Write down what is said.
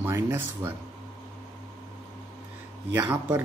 -1। यहाँ पर।